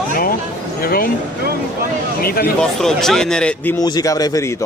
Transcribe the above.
No, in Rome? In Italy? Il vostro genere di musica preferito?